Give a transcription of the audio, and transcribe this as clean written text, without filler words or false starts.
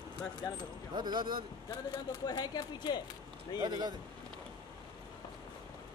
बस जाने दो, जाने दो, जाने दो, जाने दो, जाने दो। कोई है क्या पीछे? नहीं है, नहीं है।